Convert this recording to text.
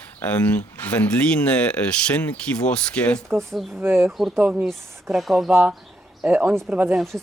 Wędliny, szynki włoskie. Wszystko w hurtowni z Krakowa. Oni sprowadzają wszystko.